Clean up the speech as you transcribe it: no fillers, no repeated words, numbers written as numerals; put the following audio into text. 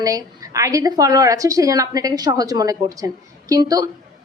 আইডিতে ফলোয়ার আছে সেই জন্য আপনি এটাকে সহজ মনে করছেন, কিন্তু।